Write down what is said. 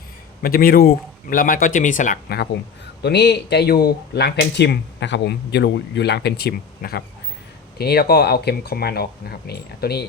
มันจะมีรูแล้วมันก็จะมีสลักนะครับผม ตัวนี้จะอยู่หลังแผ่นชิมนะครับผมอยู่หลังแผ่นชิมนะครับ ทีนี้เราก็เอาเข็ม command ออกนะครับนี่ตัวนี้